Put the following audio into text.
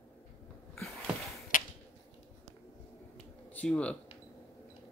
She will.